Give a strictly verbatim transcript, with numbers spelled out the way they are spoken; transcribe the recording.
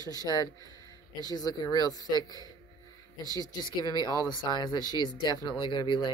Shed, and she's looking real thick, and she's just giving me all the signs that she is definitely gonna be laying.